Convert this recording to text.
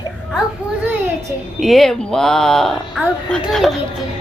আর ফুল হয়ে গেছে। এ মা, আর ফুল হয়ে গেছে।